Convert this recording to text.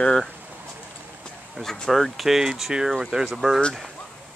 There's a bird cage here with there's a bird.